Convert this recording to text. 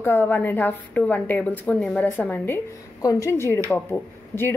ఒక 1.5 to 1 table spoon నిమ్మరసం అండి, కొంచెం జీడిపప్పు.